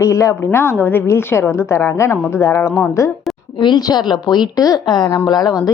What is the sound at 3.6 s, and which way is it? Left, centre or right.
A woman's voice, left.